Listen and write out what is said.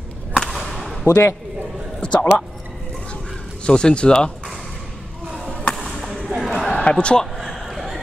不对，早了，手伸直啊，还不错。